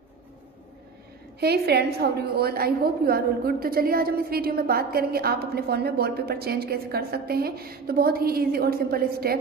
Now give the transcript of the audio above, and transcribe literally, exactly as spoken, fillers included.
Hey friends, how do you all, I hope you are all good. तो चलिए आज हम इस वीडियो में बात करेंगे आप अपने फ़ोन में वॉलपेपर चेंज कैसे कर सकते हैं। तो बहुत ही ईजी और सिंपल स्टेप।